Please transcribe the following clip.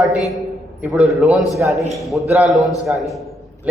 ఇప్పుడు లోన్స్ కానీ, ముద్రా లోన్స్ కానీ.